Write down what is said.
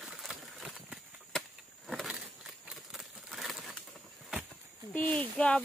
Tiga.